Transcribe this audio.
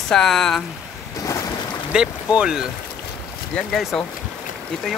Sa deep pool. Yan guys, oh. Ito yung